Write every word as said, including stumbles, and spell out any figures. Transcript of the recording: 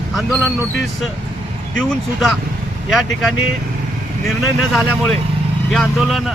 आंदोलन नोटीस देऊन सुद्धा या ठिकाणी निर्णय न झाल्यामुळे हे आंदोलन.